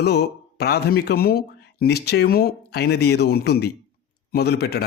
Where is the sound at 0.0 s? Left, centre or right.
Left.